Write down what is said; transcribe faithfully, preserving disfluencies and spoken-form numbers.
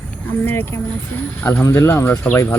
আপনারা কেমন আছেন? আলহামদুলিল্লাহ, আমরা সবাই ভালো।